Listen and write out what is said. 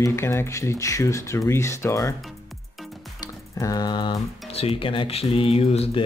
You can actually choose to restore. So you can actually use the